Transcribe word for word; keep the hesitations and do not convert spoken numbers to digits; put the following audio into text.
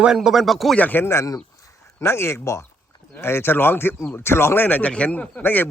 แม่นบ่แม่นพระครู่อยากเห็นอัน นางเอกบ่ ไอ้ฉลองที่ฉลองเลยน่ะอยากเห็นนางเอก